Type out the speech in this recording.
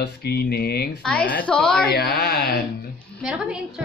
Screenings. Ay, Nat. So, sorry! ayan. Meron kami.